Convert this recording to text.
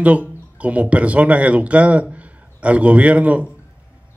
Como personas educadas al gobierno.